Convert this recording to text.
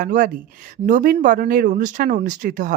জানুয়ারি নবীন বরণের অনুষ্ঠান অনুষ্ঠিত হয়।